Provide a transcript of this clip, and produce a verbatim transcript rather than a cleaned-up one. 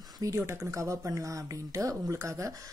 Video டக்குன்னு cover பண்ணலாம் அப்படின்ட்டு உங்களுக்காக.